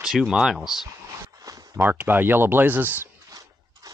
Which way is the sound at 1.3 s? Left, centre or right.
Right.